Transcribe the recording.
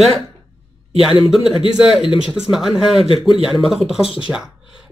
ده يعني من ضمن الأجهزة اللي مش هتسمع عنها غير كل يعني ما تاخد تخصص اشعه.